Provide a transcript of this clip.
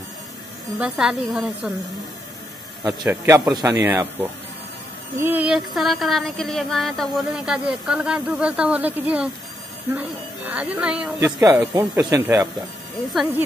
वैशाली घर है संधू। अच्छा, क्या परेशानी है आपको? ये एक्सरा कराने के लिए गए तो बोले हैं का जे कल गए दो बार तो बोले कि जे नहीं आज नहीं होगा। किसका, कौन पेशेंट है आपका? संजीत।